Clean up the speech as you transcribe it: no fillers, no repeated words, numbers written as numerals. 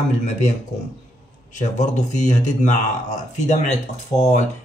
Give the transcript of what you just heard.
ما بينكم. شايف برضو في هتدمع، في دمعة أطفال.